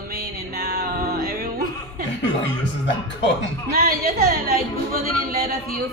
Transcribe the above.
Domain, and now everyone Everyone uses .com. No, just that like Google didn't let us use.